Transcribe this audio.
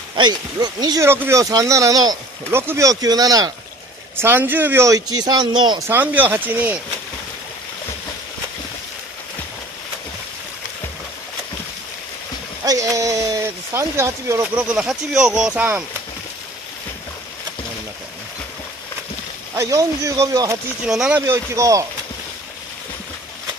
はい、26秒37の6秒97、30秒13の3秒82。はい、38秒66の8秒53。真ん中やね。はい、45秒81の7秒15。